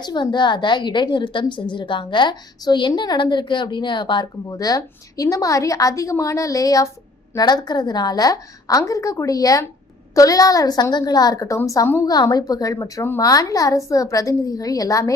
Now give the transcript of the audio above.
வந்து அதை இடைநிறுத்தம் செஞ்சுருக்காங்க. ஸோ என்ன நடந்திருக்கு அப்படின்னு பார்க்கும்போது, இந்த மாதிரி அதிகமான லே ஆஃப் நடக்கிறதுனால அங்கே இருக்கக்கூடிய தொழிலாளர் சங்கங்களாக இருக்கட்டும், சமூக அமைப்புகள் மற்றும் மாநில அரசு பிரதிநிதிகள் எல்லாமே.